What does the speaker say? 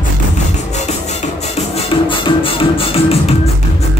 (no speech)